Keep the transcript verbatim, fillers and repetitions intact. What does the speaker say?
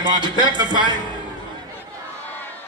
Want to take the fight.